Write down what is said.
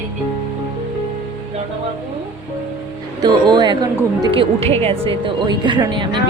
তো ও এখন ঘুম থেকে উঠে গেছে, তো ওই কারণে আমি।